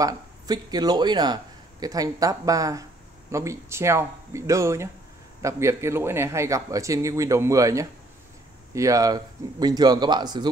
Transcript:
Bạn fix cái lỗi là cái thanh tab bar nó bị treo, bị đơ nhé. Đặc biệt cái lỗi này hay gặp ở trên cái Windows 10 nhé. Thì bình thường các bạn sử dụng.